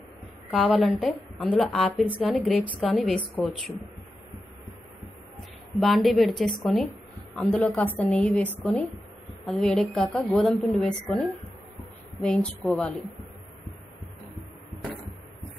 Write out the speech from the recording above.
కావాలంటే అందులో యాపిల్స్ కానీ గ్రేప్స్ కానీ వేసుకోవచ్చు. బాండీ వేడి చేసుకొని అందులో కాస్త నెయ్యి వేసుకొని అది వేడెక్కాక గోధుమ పిండి వేసుకొని వేయించుకోవాలి.